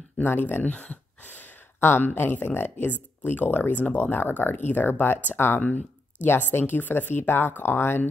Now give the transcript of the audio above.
Not even anything that is legal or reasonable in that regard either. But yes, thank you for the feedback on